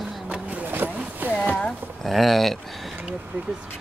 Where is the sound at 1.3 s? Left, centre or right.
Left.